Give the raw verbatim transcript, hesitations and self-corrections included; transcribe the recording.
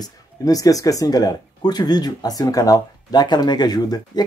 E não esqueça que assim, galera, curte o vídeo, assina o canal, dá aquela mega ajuda e é